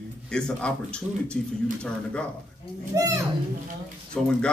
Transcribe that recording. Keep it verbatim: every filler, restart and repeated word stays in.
It's an opportunity for you to turn to God. So when God